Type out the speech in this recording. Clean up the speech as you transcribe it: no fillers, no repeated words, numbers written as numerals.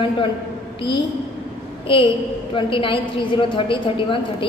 28, 29, 30, 30, 31, 30.